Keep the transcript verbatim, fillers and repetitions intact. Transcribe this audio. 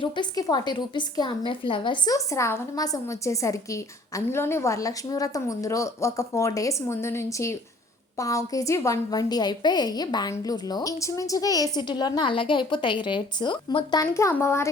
రూపీస్కి ఫార్టీ రూపీస్కి అమ్మే ఫ్లవర్స్ శ్రావణ మాసం వచ్చేసరికి, అందులోని వరలక్ష్మి వ్రతం ముందు రో ఒక ఫోర్ డేస్ ముందు నుంచి పావు KG one twenty అయిపోయాయి బెంగళూరులో. ఇంచుమించుగా ఏ సిటీలోనా అలాగే అయిపోతాయి రేట్స్. మొత్తానికి అమ్మవారి.